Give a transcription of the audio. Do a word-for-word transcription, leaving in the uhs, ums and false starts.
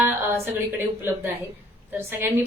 अ, सगळीकडे उपलब्ध आहे. तर सगळ्यांनी.